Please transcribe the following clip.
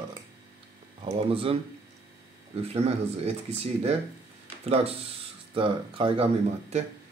Havamızın üfleme hızı etkisiyle flux da kaygan bir madde.